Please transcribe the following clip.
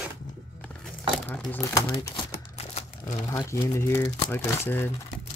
Hockey's looking like. Hockey ended here, like I said.